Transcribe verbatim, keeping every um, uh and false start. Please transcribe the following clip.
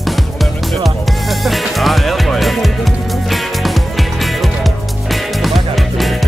Ja, heel mooi.